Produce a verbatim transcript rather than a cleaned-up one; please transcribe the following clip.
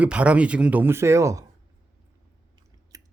바람이 지금 너무 세요.